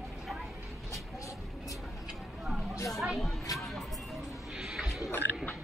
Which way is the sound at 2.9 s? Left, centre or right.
Centre.